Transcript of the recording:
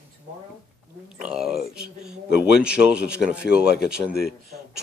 The wind chills, it's going to feel like it's in the